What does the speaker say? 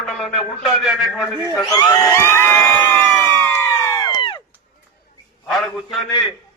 లోనే ఉంటుంది అనేటువంటిది సందర్భంగా ఆడ కూర్చొని.